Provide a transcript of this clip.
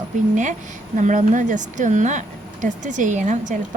പിന്നെ നമ്മളൊന്ന് ജസ്റ്റ് ഒന്ന് ടെസ്റ്റ് ചെയ്യണം. ചിലപ്പോൾ.